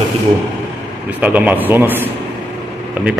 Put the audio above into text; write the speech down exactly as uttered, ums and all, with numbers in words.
Aqui do, do estado do Amazonas. Também.